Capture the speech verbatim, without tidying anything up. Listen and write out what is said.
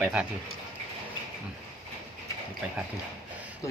ไปผ่านคือ อืม ไปผ่านคือ